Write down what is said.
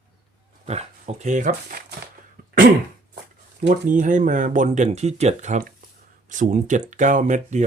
อ่ะโอเคครับ งวดนี้ให้มาบนเด่นที่ 7 ครับ 079 เม็ดเดียว